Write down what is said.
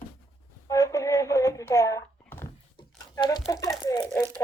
얼굴을 보여주세요. 저도 투표를 이렇게.